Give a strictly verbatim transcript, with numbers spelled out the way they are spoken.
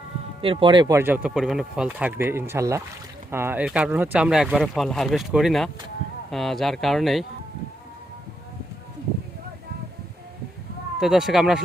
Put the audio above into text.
এরপরে পর্যাপ্ত পরিমাণে ফল থাকবে ইনশাল্লাহ। এর কারণ হচ্ছে আমরা একবারে ফল হারভেস্ট করি না, যার কারণেই। তো দর্শক, আমরা।